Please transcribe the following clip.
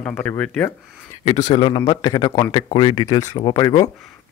Number দিব এতিয়া, এইটো চেলৰ নাম্বাৰ, তেখেতে কণ্টেক্ট কৰি ডিটেইলছ ল'ব পাৰিব।